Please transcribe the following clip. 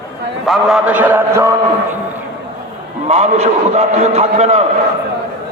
বাংলাদেশের একজন মানুষ ক্ষুধার্ত থাকবে না।